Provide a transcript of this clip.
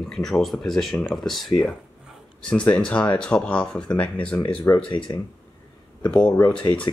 Controls the position of the sphere. Since the entire top half of the mechanism is rotating, the ball rotates.